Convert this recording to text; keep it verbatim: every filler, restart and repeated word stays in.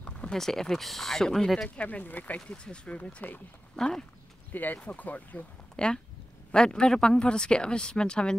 Nu kan jeg se, at jeg fik solen lidt. Der kan man jo ikke rigtig tage svømmetag. Nej. Det er alt for koldt jo. Ja. Hvad, hvad er du bange for, der sker, hvis man tager